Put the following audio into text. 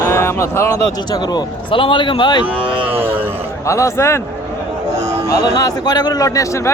আমরা ধারণা দেওয়ার চেষ্টা করবো। সালাম আলাইকুম ভাই, ভালো আছেন? ভালো না আছে। কয়টা করে লট নিয়ে আসছেন ভাই?